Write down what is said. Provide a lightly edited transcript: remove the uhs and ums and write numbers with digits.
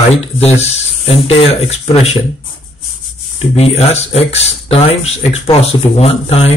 Write this entire expression to be as x times x positive 1 times.